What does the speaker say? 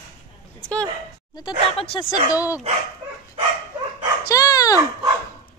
Let's go. Natatakot siya sa dog. Jump!